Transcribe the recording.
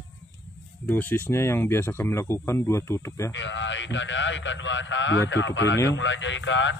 Dosisnya yang biasa kami lakukan 2 tutup ya. 2 tutup ini.